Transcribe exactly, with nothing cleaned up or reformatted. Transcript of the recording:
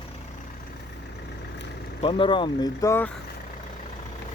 Панорамний дах.